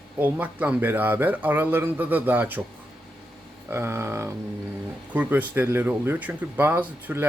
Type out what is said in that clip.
Olmakla beraber aralarında da daha çok kur gösterileri oluyor. Çünkü bazı türler